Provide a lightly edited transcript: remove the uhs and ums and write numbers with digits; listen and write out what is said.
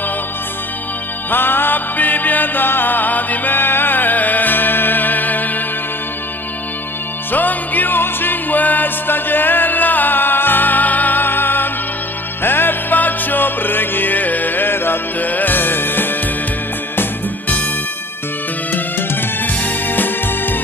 Abbi pietà di me. Son chiuso in questa cella e faccio preghiera a te.